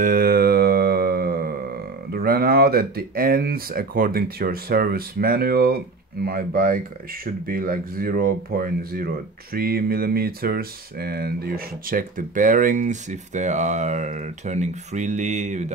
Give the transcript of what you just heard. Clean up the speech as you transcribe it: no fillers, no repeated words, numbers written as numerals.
The runout at the ends, according to your service manual, my bike should be like 0.03 millimeters, and you should check the bearings if they are turning freely.